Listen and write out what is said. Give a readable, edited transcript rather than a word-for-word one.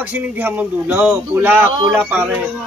Pag sinindihan mo dulo, pula, pula pare.